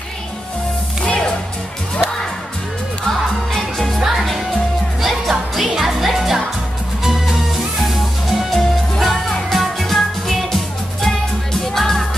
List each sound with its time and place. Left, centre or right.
1.0 s music: left
3.1 s music: centre
5.0 s music: centre